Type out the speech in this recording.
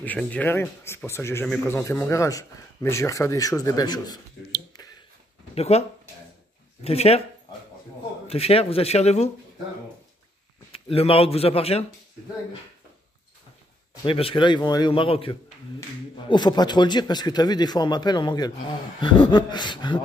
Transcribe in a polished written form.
Je ne dirai rien. C'est pour ça que j'ai jamais présenté mon garage. Mais je vais refaire des choses, des belles choses. De quoi? T'es fier? T'es fier? Vous êtes fier de vous? Le Maroc vous appartient? Oui, parce que là, ils vont aller au Maroc. Oh, faut pas trop le dire parce que t'as vu, des fois, on m'appelle, on m'engueule.